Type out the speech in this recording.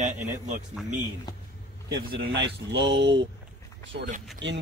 And it looks mean. Gives it a nice low sort of in.